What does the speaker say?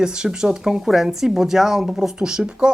Jest szybszy od konkurencji, bo działa on po prostu szybko.